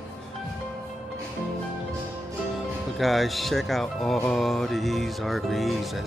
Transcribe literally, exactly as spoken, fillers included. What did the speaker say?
But guys, check out all these R Vs.